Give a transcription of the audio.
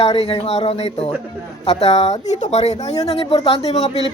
Ngayong araw na ito. At dito pa rin. Ayun ang importante, mga Pilipino.